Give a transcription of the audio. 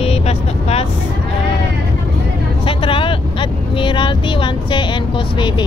Pas Central, Admiralty, Wan Chai, and Causeway Bay.